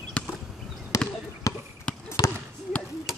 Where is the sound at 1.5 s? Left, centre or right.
Left.